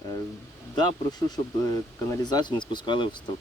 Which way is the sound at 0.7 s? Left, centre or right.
Centre.